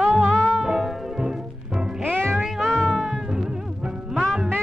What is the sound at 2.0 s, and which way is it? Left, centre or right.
Music, right.